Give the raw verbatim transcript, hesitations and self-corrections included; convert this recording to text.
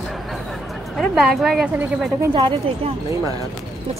अरे बैग वैग ऐसे लेके बैठो, कहीं जा रहे थे क्या? नहीं, मैं आया था।